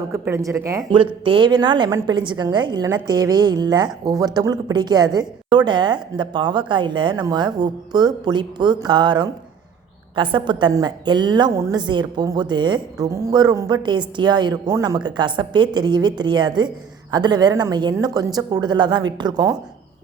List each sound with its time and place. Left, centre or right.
0.1 s a woman's voice: centre